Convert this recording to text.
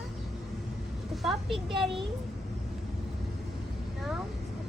The Big Daddy. No?